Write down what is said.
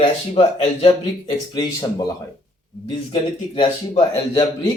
রাশি বা algebraic expression বলা হয়। বীজগাণিতিক রাশি বা অ্যালজাব্রিক।